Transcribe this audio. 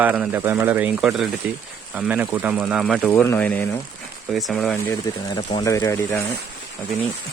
പാറുന്നുണ്ട്. അപ്പോൾ നമ്മൾ റെയിൻ കോട്ടിലിട്ടിട്ട് അമ്മേനെ കൂട്ടാൻ പോകുന്ന. അമ്മ ടൂറിന് പോയിനേനു. അപ്പോൾ നമ്മൾ വണ്ടി എടുത്തിട്ട് നേരെ പോകേണ്ട പരിപാടിയിലാണ്. അപ്പം ഇനി